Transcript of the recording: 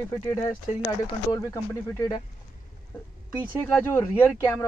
Fitted है, steering audio control भी company fitted है। पीछे का जो रियर कैमरा।